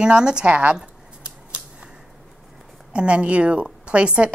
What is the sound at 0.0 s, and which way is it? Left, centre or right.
Speech, centre.